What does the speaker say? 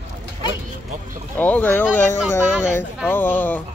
OK，好好好。